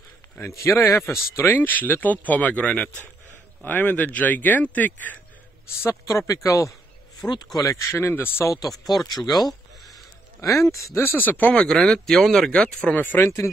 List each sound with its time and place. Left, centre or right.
0.6 s speech: left
5.8 s speech: left
7.2 s speech: left
7.5 s speech: left
8.5 s speech: left
9.5 s a sound: centre
10.7 s speech: left; by 13.0 s centre
13.2 s speech: left